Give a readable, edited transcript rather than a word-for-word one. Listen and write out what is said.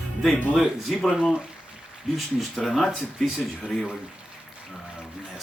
Де й були зібрано більш ніж 13 тисяч гривень.